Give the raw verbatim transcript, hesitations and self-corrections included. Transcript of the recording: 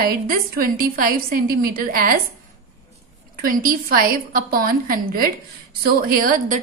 Write this twenty-five centimeter as twenty-five upon hundred. So here the